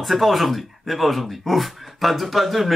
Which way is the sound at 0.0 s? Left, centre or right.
Centre.